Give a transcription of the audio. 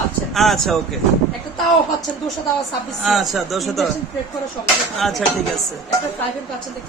পাচ্ছেন। আচ্ছা, ওকে। একটা তাওয়া পাচ্ছেন, দোসা তাওয়া 26। আচ্ছা, দোসা তাওয়া। ইন্ডাকশন প্লেট করা সব। আচ্ছা, ঠিক আছে। একটা ফ্রাই প্যান পাচ্ছেন, দেখতে।